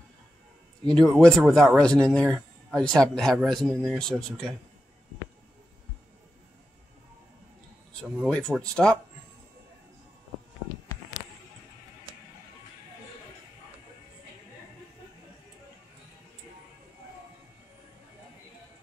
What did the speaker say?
You can do it with or without resin in there. I just happen to have resin in there, so it's okay. So I'm going to wait for it to stop.